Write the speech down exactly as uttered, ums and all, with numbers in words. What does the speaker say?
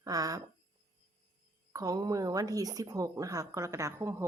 อ่า ของมือวันที่ สิบหก นะคะ กรกฎาคม